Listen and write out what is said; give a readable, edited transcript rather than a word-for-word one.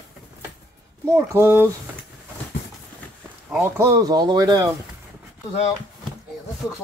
More clothes. All clothes all the way down. Clothes out. Yeah, this looks